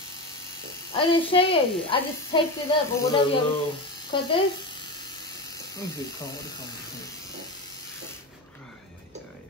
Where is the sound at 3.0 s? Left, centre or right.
Centre.